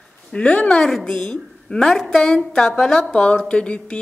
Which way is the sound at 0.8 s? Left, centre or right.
Centre.